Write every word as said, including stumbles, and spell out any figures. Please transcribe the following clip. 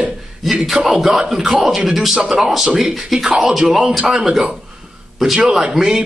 You, come on, God called you to do something awesome. He, he called you a long time ago. But you're like me.